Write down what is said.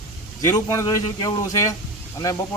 જીરું પણ જોઈશું કેવડું છે અને બપોર.